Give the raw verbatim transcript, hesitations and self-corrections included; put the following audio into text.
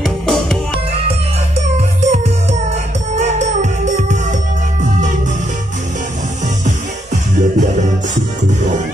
Dia tidak akan Sugeng Rawuh.